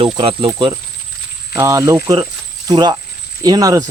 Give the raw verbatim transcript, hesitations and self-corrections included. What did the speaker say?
लवकरात लवकर अं, लवकर तुरा येणारच.